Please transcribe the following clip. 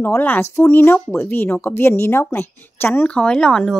Nó là full inox bởi vì nó có viền inox này, chắn khói lò nướng.